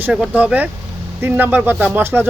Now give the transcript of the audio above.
করতে হবে। 3 নম্বর কথা, মশলা।